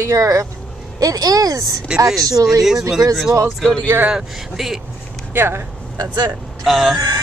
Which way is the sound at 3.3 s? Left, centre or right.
Right.